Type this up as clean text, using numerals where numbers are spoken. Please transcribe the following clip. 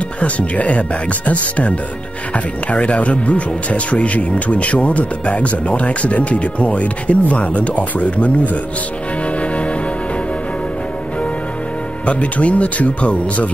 Passenger airbags as standard, having carried out a brutal test regime to ensure that the bags are not accidentally deployed in violent off-road maneuvers. But between the two poles of